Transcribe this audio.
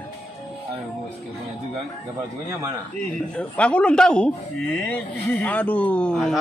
Aduh, bos, kepala tukang, kepala tukangnya mana? Aku belum tahu. Aduh.